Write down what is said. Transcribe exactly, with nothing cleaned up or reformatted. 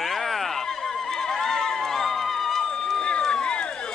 Yeah.